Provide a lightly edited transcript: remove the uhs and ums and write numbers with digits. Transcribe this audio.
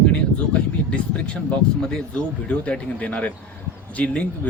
ठिकाणी जो काही मी डिस्क्रिप्शन बॉक्समध्ये जो व्हिडिओ त्या ठिकाणी देणार आहेत, जी लिंक.